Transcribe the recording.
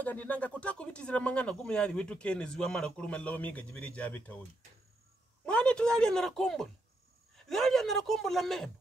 Ndi nanga kutakubitizira mang'ana gumuyayi wetu Kenneth wamala kulumala miga jibiri jabita uyu. Mwanetu yali anara kombola. Yali anara kombola mebo.